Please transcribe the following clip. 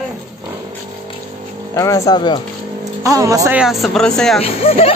Ano masasabi mo? Oh, masaya. Sobrang saya.